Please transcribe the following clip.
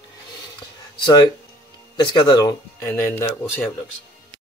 So let's get that on, and then we'll see how it looks.